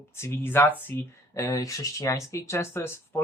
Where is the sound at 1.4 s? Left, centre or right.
Left.